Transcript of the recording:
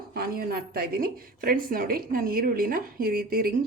Onion ಹಾಕ್ತಾಯಿದ್ದೀನಿ. Friends ನೋಡಿ, ನಾನು ಈರುಳ್ಳಿನ ಈ ರೀತಿ ರಿಂಗ್.